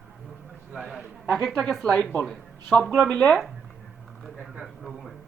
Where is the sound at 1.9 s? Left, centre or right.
Left.